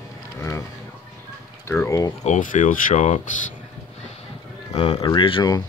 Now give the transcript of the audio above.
They're Oilfield shocks. Original.